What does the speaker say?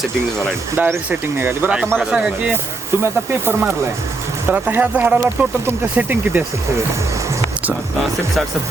Setting झाला. Direct setting निघाली. बरं, आता मला सांगा की तुम्ही आता पेपर मारलाय, तर आता ह्या झाडाला टोटल तुमचं सेटिंग किती असेल सगळं? आता असेल 60-70.